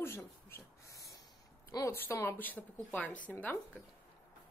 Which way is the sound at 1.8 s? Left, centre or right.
Left.